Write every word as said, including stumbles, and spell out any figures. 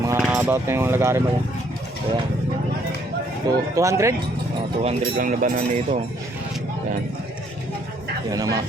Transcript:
Mga about na yung lagari mo yan. Ayan. Two- two hundred? Oh, two hundred lang labanan dito. Ayan. Yan ang mga